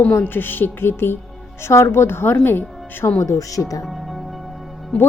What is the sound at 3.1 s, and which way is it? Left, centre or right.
Speech, left.